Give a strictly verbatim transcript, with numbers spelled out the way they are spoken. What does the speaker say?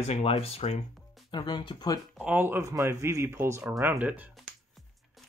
Live stream. And I'm going to put all of my V V poles around it.